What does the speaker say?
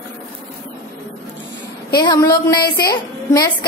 ये हम लोग ना इसे मैश।